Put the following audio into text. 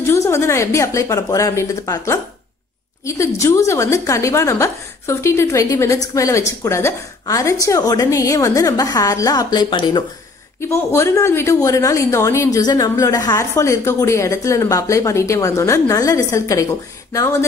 ஜூஸை வந்து நான் எப்படி அப்ளை பண்ண போறேன் அப்படின்றது பார்க்கலாம். இந்த ஜூஸை வந்து கண்டிப்பா நம்ம 15 to 20 மினிட்ஸ்க்கு மேல வச்சுக்கூடாது. அரைச்ச உடனேயே வந்து நம்ம ஹேர்ல அப்ளை பண்ணிடணும். இப்போ ஒரு நாள் விட்டு ஒரு நாள் இந்த ஆனியன் ஜூஸை நம்மளோட ஹேர் ஃபால் இருக்கக்கூடிய இடத்துல நம்ம அப்ளை பண்ணிட்டே வந்தோம்னா நல்ல ரிசல்ட் கிடைக்கும். நான் வந்து